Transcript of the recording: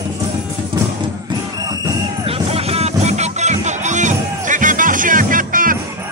Le prochain protocole pour vous, c'est de marcher à quatre pattes.